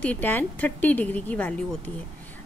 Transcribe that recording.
Tan 30 degree की value होती है।